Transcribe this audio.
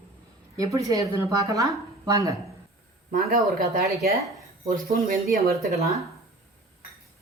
எப்படி செய்கிறதுன்னு பார்க்கலாம் வாங்க. மாங்காய் ஊறுகாய் தாளிக்க ஒரு ஸ்பூன் வெந்தயம் வறுத்துக்கலாம்.